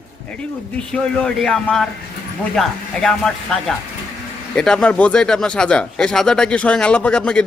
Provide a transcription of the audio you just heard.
এটির উদ্দেশ্য হলো এটি আমার বোঝা, এটা আমার সাজা। এটা আপনার বোঝা, এটা আপনার সাজা। এই সাজাটা কি স্বয়ং আল্লাহ পাক আপনাকে